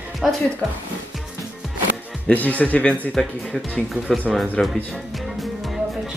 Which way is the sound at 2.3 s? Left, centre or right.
Left.